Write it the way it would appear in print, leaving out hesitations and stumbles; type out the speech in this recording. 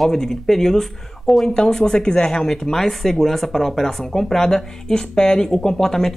De 20 períodos, ou então, se você quiser realmente mais segurança para a operação comprada, espere o comportamento.